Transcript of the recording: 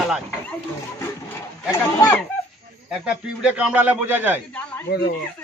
একটা পিঁপড়ে কামড়ালে বোঝা যায়।